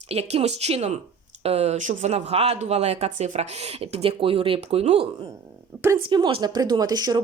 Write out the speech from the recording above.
Якимось чином, щоб вона вгадувала, яка цифра під якою рибкою. Ну, в принципі, можна придумати, що робити.